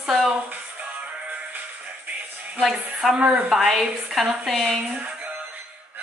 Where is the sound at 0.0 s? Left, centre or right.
Centre.